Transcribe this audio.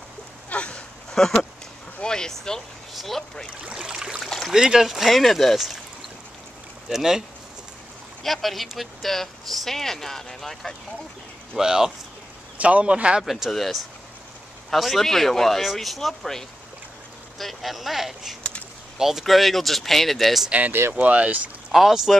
Boy, it's still slippery. He just painted this, didn't he? Yeah, but he put the sand on it like I told him. Well, tell him what happened to this. How slippery it was. It was very slippery. The ledge. Well, the Gray Eagle just painted this, and it was all slippery.